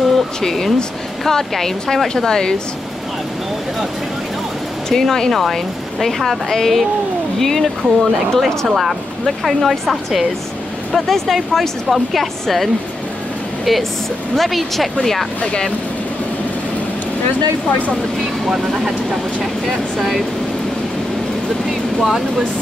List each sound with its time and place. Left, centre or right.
0.4 s speech: centre
4.8 s speech: centre
13.7 s speech: centre
17.6 s speech: left
19.6 s speech: centre